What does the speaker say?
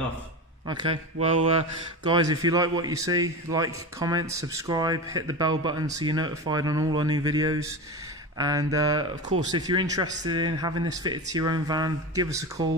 Okay, well, guys, if you like what you see, like, comment, subscribe, hit the bell button so you're notified on all our new videos. And of course, if you're interested in having this fitted to your own van, give us a call.